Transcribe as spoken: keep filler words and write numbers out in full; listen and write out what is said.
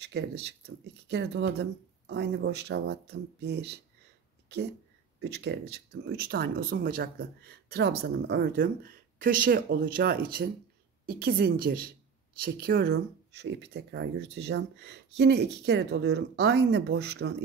Üç kere de çıktım. İki kere doladım. Aynı boşluğa battım. Bir, iki, üç kere de çıktım. Üç tane uzun bacaklı trabzanımı ördüm. Köşe olacağı için iki zincir çekiyorum. Şu ipi tekrar yürüteceğim. Yine iki kere doluyorum. Aynı boşluğun